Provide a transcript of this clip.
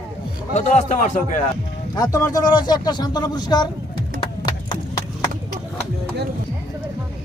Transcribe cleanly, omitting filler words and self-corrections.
কত আসতে মারছো কে? হ্যাঁ, তোমার জন্য রয়েছে একটা সান্ত্বনা পুরস্কার।